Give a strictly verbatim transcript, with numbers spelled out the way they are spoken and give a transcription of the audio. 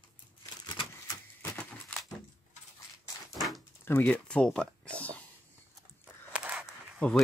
And we get four packs, of which